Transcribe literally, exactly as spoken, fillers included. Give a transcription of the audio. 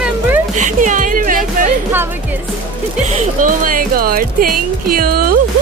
Remember? Yeah, I remember. Have a kiss. Oh my god, thank you.